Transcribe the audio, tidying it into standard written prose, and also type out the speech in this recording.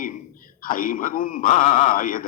ഹൈമകുംഭായ.